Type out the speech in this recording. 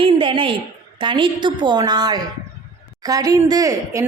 கடிந்தெனைத் தனித்துப் போனாள். கடிந்து.